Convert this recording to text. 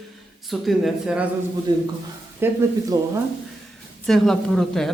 Сутина це разом з будинком. Тепла підлога, цегла.